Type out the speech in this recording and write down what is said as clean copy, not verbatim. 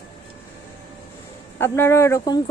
আপনারাও এরকম।